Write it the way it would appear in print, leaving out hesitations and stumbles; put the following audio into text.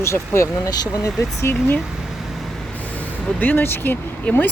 Дуже впевнена, що вони доцільні. Будиночки. І ми